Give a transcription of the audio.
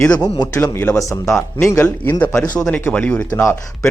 இதுவும் முற்றிலும் இலவசம்தான். நீங்கள் இந்த பரிசோதனைக்கு வலியுறுத்தினால்.